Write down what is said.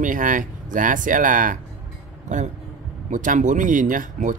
Giá sẽ là 140.000 nhá.